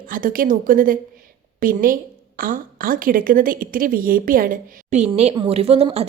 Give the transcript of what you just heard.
അതൊക്കെ നോക്കുന്നത്. പിന്നെ ആ കിടക്കുന്നത് ഇത്തിരി VIP ആണ്. പിന്നെ മുറിവൊന്നും.